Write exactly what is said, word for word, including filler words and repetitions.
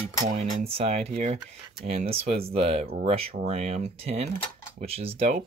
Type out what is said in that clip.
Coin inside here. And this was the Reshiram tin, which is dope.